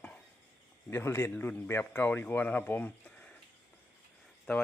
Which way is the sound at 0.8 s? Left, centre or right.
Left.